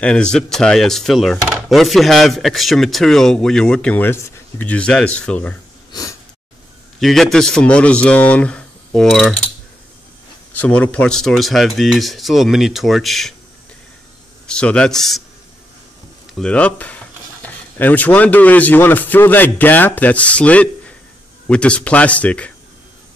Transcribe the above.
And a zip tie as filler. Or if you have extra material what you're working with, you could use that as filler. You can get this from MotoZone, or some auto parts stores have these. It's a little mini torch. So that's lit up. And what you want to do is you want to fill that gap, that slit, with this plastic.